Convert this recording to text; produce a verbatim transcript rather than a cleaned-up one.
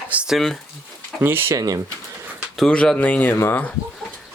Z tym niesieniem. Tu żadnej nie ma.